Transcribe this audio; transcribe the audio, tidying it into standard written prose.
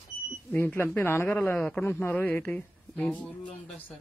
మీ ఇంట్లో ఎంత మీ నాన్నగారు అలా ఎక్కడ ఉంటున్నారు ఏంటి? మా ఊర్లో ఉంటారు సార్.